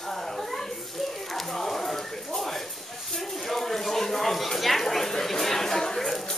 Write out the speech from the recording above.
And I was going to use it.